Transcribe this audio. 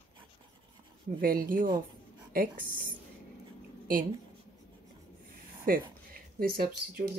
Value of x in fifth. We substitute.